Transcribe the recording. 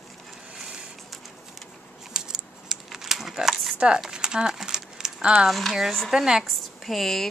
I got stuck. Huh? Here's the next page.